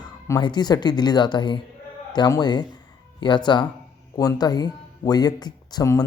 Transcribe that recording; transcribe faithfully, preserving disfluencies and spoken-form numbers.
माहितीसाठी दिली जात आहे. त्यामुळे याचा कोणताही वैयक्तिक संबंध.